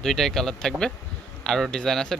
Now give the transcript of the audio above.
দুইটাই কালার থাকবে, আরও ডিজাইন আছে।